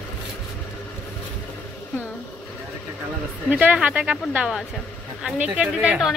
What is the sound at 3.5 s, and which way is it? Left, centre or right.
Speech, centre.